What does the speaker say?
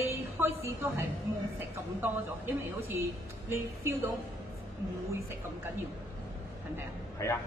你開始都係冇食咁多咗，因為好似你 feel 到唔會食咁緊要，係咪啊？係啊。